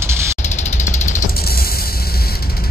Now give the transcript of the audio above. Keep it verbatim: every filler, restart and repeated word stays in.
(no speech)